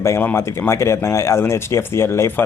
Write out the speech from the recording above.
பயங்கரமாக மார்க்கெட் ஏற்றினாங்க. அது வந்து ஹெச்டிஎஃப்சி லைஃபாக.